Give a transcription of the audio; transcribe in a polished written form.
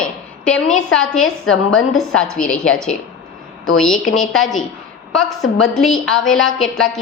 તેમની સાથે સંબંધ સાચવી રહ્યા છે, તો એક નેતાજી પક્ષ બદલી આવેલા કેટલાક.